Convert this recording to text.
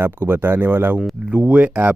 आपको बताने वाला हूँ लुए ऐप।